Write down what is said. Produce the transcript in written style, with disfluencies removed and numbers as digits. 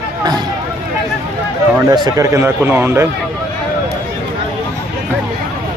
ᱚᱸᱰᱮ ᱥᱮᱠᱮᱨ ᱠᱮᱸᱫᱽᱨᱟ ᱠᱚ ᱱᱚᱜᱼᱚ ᱱᱚᱸᱰᱮ᱾